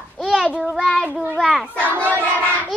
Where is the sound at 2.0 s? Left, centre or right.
Right.